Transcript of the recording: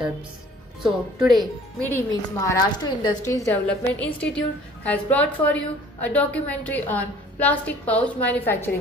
So today, MIDI means Maharashtra Industries Development Institute has brought for you a documentary on plastic pouch manufacturing.